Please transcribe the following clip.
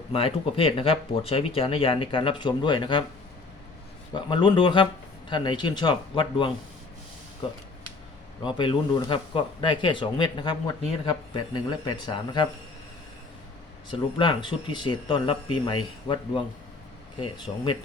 หมายทุกประเภทนะครับโปรดใช้วิจารณญาณในการรับชมด้วยนะครับ ก็มาลุ้นดูครับท่านไหนชื่นชอบวัดดวง ก็ รอไปลุ้นดูนะครับ ก็ได้แค่ 2 เม็ดนะครับงวดนี้นะครับ81 และ 83 นะครับ สรุปล่างชุดพิเศษต้อนรับปีใหม่วัดดวง แค่ 2 เม็ด